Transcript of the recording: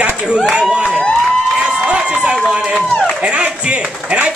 Doctor Who that I wanted. As much as I wanted, and I did. And I